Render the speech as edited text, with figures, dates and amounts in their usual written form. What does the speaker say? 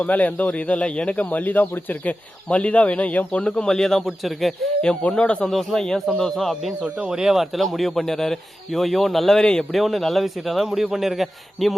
மேலே எந்த ஒரு இதுவும் இல்லை, எனக்கு மல்லி தான் பிடிச்சிருக்கு, மல்லி தான் வேணும், என் பொண்ணுக்கும் மல்லியை தான் பிடிச்சிருக்கு, என் பொண்ணோட சந்தோஷம் தான் என் சந்தோஷம் அப்படின்னு சொல்லிட்டு ஒரே வார்த்தையில முடிவு பண்ணிடுறாரு. யோ யோ நல்லவரே, எப்படியோ ஒன்று நல்ல விஷயத்தை தான் முடிவு பண்ணியிருக்கேன், நீ.